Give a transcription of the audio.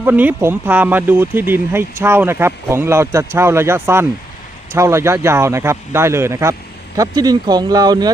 วันนี้ผมพามาดูที่ดินให้เช่านะครับ ของเราจะเช่าระยะสั้น เช่าระยะยาวนะครับได้เลยนะครับ ครับที่ดินของเราเนื้อ